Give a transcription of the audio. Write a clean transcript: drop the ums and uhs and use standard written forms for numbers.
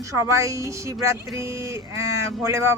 সবাই শিবরাত্রি ভোলে বাবা।